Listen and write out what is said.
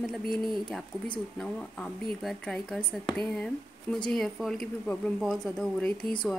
मतलब ये नहीं है कि आपको भी सूट ना हो, आप भी एक बार ट्राई कर सकते हैं। मुझे हेयर फॉल की भी प्रॉब्लम बहुत ज़्यादा हो रही थी, सो।